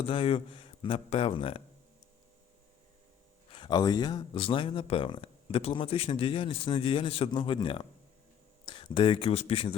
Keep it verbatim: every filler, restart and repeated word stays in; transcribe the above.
Гадаю, напевне. Але я знаю напевне, дипломатична діяльність – це не діяльність одного дня. Деякі успішні.